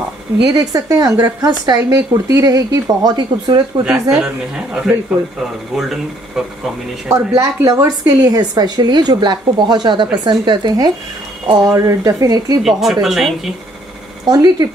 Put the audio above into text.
ये देख सकते हैं अंगरखा स्टाइल में कुर्ती रहेगी, बहुत ही खूबसूरत कुर्तीज है। कलर में है और बिल्कुल गोल्डन कॉम्बिनेशन और ब्लैक लवर्स के लिए है स्पेशली, जो ब्लैक को बहुत ज़्यादा पसंद करते हैं और डेफिनेटली बहुत अच्छा। 999 की। ओनली।